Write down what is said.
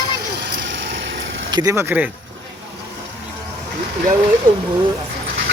किती बकरे आहेत?